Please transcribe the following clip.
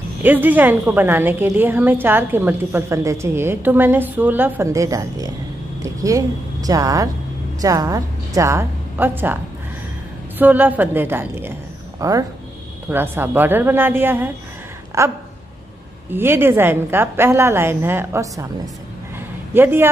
इस डिजाइन को बनाने के लिए हमें 4 के मल्टीपल फंदे चाहिए, तो मैंने 16 फंदे डाल दिए हैं। देखिए 4, 4, 4 और 4, 16 फंदे डाल दिए हैं और थोड़ा सा बॉर्डर बना लिया है। अब ये डिज़ाइन का पहला लाइन है और सामने से यदि आप